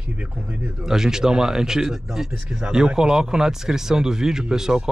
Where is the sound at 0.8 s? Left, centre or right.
Centre.